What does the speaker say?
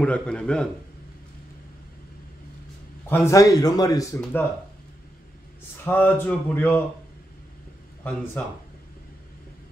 할 거냐면 관상에 이런 말이 있습니다. 사주불여 관상.